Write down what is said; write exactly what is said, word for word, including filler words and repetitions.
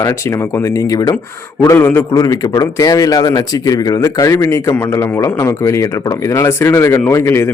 வறட்சி நமக்கு வந்து நீங்கிவிடும். உடல் வந்து குளிர்விக்கப்படும். தேவையில்லாத நச்சுக்கிருமிகள் வந்து கழிவு நீக்க மண்டலம் மூலம் நமக்கு வெளியேற்றப்படும். இதனால் சிறுநீரக நோய்கள் எதுவும்.